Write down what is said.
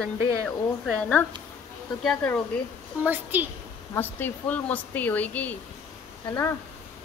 Sunday है, of है ना, तो क्या करोगे? मस्ती। मस्ती, फुल मस्ती होएगी, है ना?